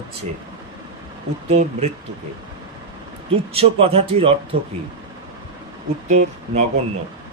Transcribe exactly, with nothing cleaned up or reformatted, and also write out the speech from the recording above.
হচ্ছে? উত্তর, মৃত্যুকে। তুচ্ছ কথাটির অর্থ কী? উত্তর, নগণ্য।